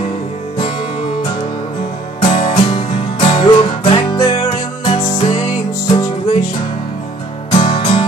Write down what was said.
You're back there in that same situation.